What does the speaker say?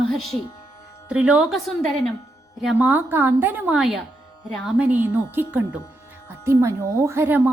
മഹർഷി ത്രിലോകസുന്ദരനും രമാകാന്തനുമായ രാമനെ നോക്കിക്കണ്ടു. അതിമനോഹരമായ.